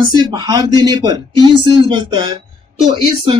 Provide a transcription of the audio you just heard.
से भाग देने पर 3 शेष बचता है, तो इस।